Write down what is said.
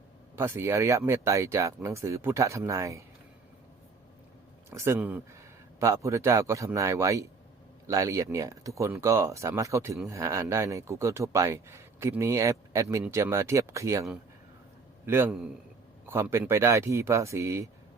พระศรีอริยเมตไตรจากหนังสือพุทธทำนาย ซึ่ง พระพุทธเจ้าก็ทำนายไว้ รายละเอียดเนี่ย ทุกคนก็สามารถเข้าถึงหาอ่านได้ใน Google ทั่วไป คลิปนี้แอดมินจะมาเทียบเคียง เรื่องความเป็นไปได้ที่พระศรี